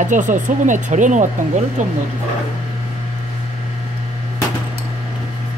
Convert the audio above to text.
다져서 소금에 절여 놓았던 거를 좀 넣어주세요.